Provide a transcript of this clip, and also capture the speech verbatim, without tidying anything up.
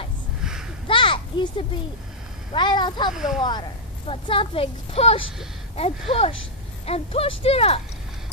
That used to be right on top of the water, but something pushed and pushed and pushed it up.